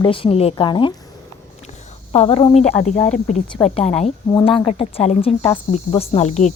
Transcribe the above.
അപ്ഡേഷനിലേക്കാണ്. Power റൂമിന്റെ അധികാരം പിടിച്ചു പറ്റാനായി മൂന്നാം ഘട്ട challenging task big boss നൽകിയിട്ടുണ്ട്.